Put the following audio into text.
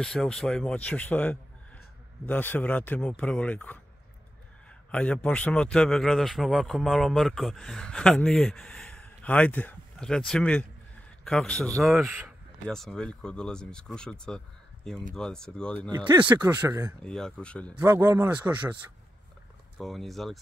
Sve u svojoj moći što je da se vratimo u prvu ligu. Ajde, počnemo od tebe, gledaš me ovako malo mrko, a nije. Ajde, reci mi kako se zoveš. Ja sam Veljko, dolazim iz Kruševca, imam 20 godina. I ti si Kruševljanin? I ja Kruševljanin. Dva golmana iz Kruševca. Pa on je iz.